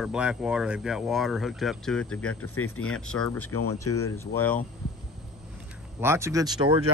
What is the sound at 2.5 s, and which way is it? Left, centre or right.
Speech, left.